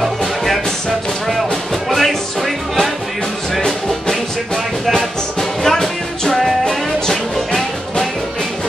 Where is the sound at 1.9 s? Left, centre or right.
Centre.